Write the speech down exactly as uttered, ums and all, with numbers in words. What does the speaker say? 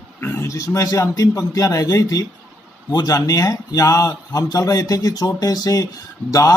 जिसमें से अंतिम पंक्तियां रह गई थी वो जाननी है। यहाँ हम चल रहे थे कि छोटे से दाग।